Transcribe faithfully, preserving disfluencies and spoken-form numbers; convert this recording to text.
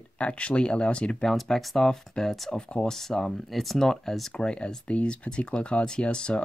Actually allows you to bounce back stuff, but of course um, it's not as great as these particular cards here. So.